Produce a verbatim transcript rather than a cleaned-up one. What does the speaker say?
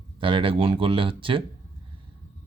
তাহলে এটা গুণ করলে হচ্ছে।